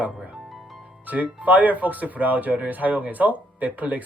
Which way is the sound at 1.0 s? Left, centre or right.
Right.